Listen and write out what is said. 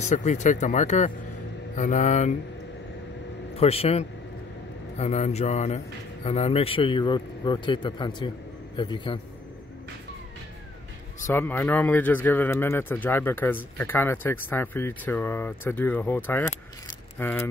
Basically take the marker and then push in and then draw on it, and then make sure you rotate the pen too if you can. So I normally just give it a minute to dry because it kind of takes time for you to do the whole tire. And